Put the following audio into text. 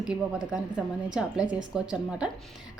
సుఖీభవ పథకానికి సంబంధించి అప్లై చేసుకోవచ్చు అనమాట.